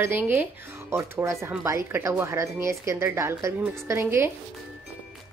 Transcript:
देंगे और थोड़ा सा हम बारीक कटा हुआ हरा धनिया इसके अंदर डालकर भी मिक्स करेंगे।